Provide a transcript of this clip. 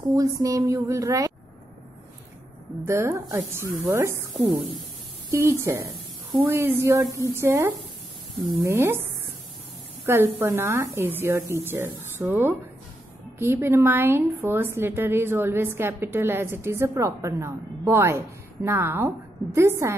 School's name you will write. The Achiever School. Teacher. Who is your teacher? Miss Kalpana is your teacher. So keep in mind, first letter is always capital as it is a proper noun. Boy. Now this I